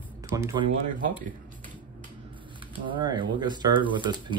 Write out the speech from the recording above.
2021 hockey. All right, we'll get started with this Panini.